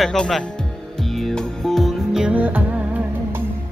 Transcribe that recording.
Không này. Chiều buồn nhớ ai.